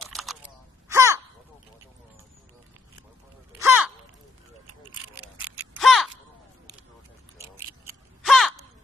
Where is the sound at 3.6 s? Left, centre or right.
Centre.